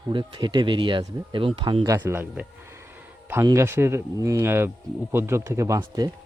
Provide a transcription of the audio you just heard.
কুড়ে ফেটে বেরিয়ে আসবে এবং ফাঙ্গাস লাগবে। ফাঙ্গাসের উপদ্রব থেকে বাঁচতে।